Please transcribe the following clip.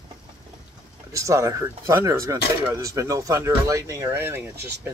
I just thought I heard thunder. I was going to tell you, there's been no thunder or lightning or anything. It's just been